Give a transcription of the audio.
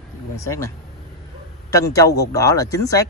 Quan sát nè, trân châu ruột đỏ là chính xác.